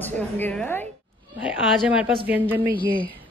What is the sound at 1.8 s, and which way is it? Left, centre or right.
Speech, centre.